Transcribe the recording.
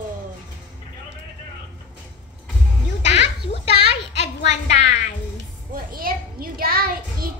You die, you die, everyone dies. Well, if you die, you